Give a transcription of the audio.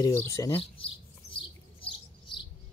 Veriyor bu sene.